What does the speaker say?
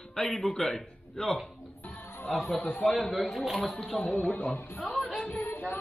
Uit die boeke uit. Ja. I've got the fire going. Oh, I must put some more wood on. Oh, don't let it.